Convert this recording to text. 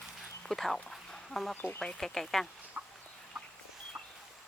ผู้เฒ่าเอามาปลูกไว้ใกล้ๆกัน